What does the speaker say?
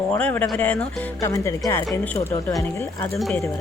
ഓണം എവിടെ വരെയായിരുന്നു കമൻറ്റ് അടിക്കുക. ആർക്കെങ്കിലും ഷൂട്ട് ഔട്ട് വേണമെങ്കിൽ അതും പേര് പറയാം.